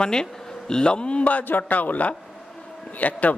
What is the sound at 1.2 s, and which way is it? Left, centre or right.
A man's voice, left.